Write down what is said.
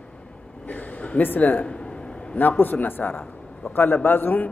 مثل ناقوس النصارى. وقال بعضهم.